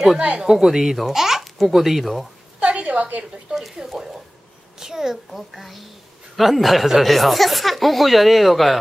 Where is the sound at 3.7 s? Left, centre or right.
Centre.